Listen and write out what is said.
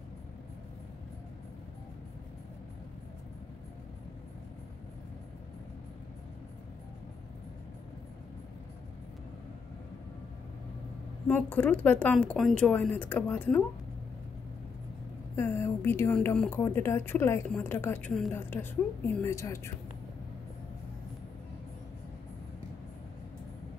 ሞክሩት። በጣም ቆንጆ አይነት ቅባት ነው። ቪዲዮን ደግሞ ከወደዳችሁ like ማድረጋችሁን እንዳትረሱ። ይመቻችሁ።